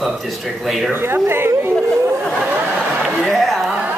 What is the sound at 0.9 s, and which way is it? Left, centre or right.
Speech, right.